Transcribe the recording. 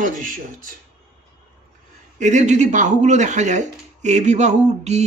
সদৃশ্য হচ্ছে। এদের যদি বাহুগুলো দেখা যায়, এবি বাহু, ডি।